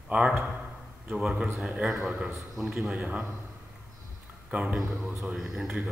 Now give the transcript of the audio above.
8 जो वर्कर्स हैं, 8 वर्कर्स, उनकी मैं यहाँ counting, sorry, entry.